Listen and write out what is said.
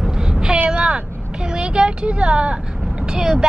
Hey Mom, can we go to